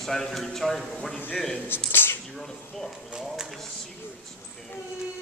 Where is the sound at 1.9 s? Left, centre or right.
Left.